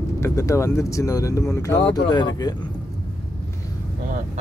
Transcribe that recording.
கிட்டத்தட்ட வந்துருச்சு, இன்னும் ஒரு 2-3 கிலோமீட்டர் தான் இருக்குது.